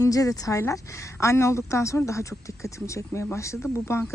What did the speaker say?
İnce detaylar anne olduktan sonra daha çok dikkatimi çekmeye başladı. Bu banka.